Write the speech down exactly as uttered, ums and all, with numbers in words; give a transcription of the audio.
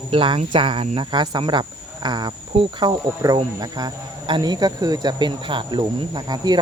ล้างจานนะคะสำหรับอ่าผู้เข้าอบรมนะคะ อันนี้ก็คือจะเป็นถาดหลุมนะคะที่